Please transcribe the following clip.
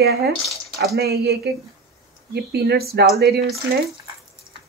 है। अब मैं ये पीनट्स डाल दे रही हूँ इसमें।